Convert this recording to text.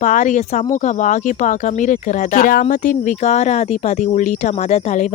பாரிய சமூக வாகிபாகம் இருக்கிறது. கிராமத்தின் விகாராதிபதி உள்ளிட்ட மத தலைவர்.